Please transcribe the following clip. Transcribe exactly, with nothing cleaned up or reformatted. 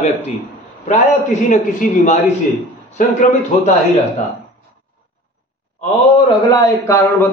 व्यक्ति प्रायः किसी न किसी बीमारी से संक्रमित होता ही रहता। और अगला एक कारण।